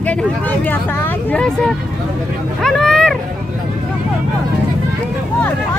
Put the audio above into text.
Biasa aja. Biasa. Anwar.